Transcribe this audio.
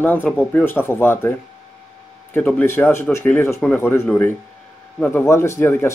Άνθρωπο ο οποίος τα φοβάται και τον πλησιάσει το σκυλί, ας πούμε, χωρίς λουρί, να το βάλετε στη διαδικασία.